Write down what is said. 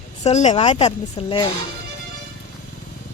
சொல்லு, வாய் திறந்து சொல்லு.